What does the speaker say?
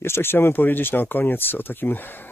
Jeszcze chciałbym powiedzieć na koniec o takim